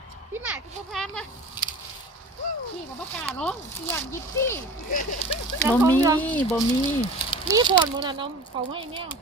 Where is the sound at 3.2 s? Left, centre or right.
Centre.